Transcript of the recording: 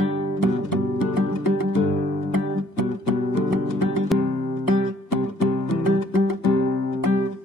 (no speech)